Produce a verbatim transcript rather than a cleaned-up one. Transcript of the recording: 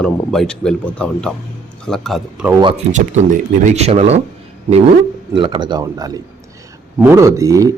మనం బయటకు వెళ్ళిపోతూ ఉంటాం. అలా కాదు, ప్రభువాక్యం చెప్తుంది, నిరీక్షణలో నీవు నిలకడగా ఉండాలి. మూడోది.